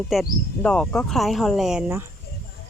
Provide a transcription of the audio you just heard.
แต่ดอกก็คล้ายฮอลแลนด์นะ